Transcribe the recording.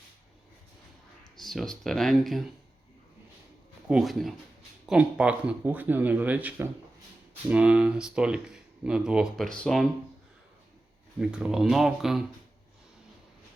Все стареньке. Кухня. Компактна кухня, невеличка. На столик на двох персон. Мікроволновка.